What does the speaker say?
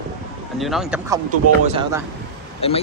Hình như nó 1.0 turbo hay sao ta. Đây, máy.